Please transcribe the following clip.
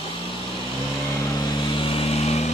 (no speech)